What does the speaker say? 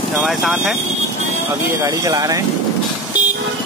हमारे साथ हैं, अभी ये गाड़ी चला रहे हैं।